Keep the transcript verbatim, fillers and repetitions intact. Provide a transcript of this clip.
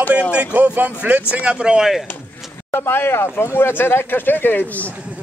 Im Trikot vom Flötzinger Bräu. Der Meier vom U R Z Stöckebs.